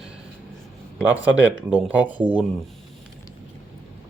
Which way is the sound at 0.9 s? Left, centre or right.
Centre.